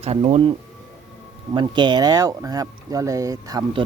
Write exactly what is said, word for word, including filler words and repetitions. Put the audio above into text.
คันนู้น มันแก่แล้วนะครับ ก็เลยทำตัว